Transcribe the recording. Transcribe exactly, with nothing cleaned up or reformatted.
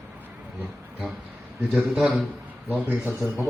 ครับเดี๋ยวเจอทุกท่านร้องเพลงสรรเสริญพระ